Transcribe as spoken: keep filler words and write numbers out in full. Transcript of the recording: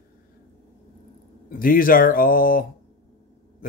These are all the